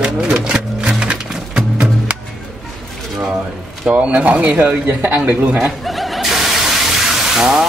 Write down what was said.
Rồi, trời ông này hỏi nghe hơi ăn được luôn hả? Đó.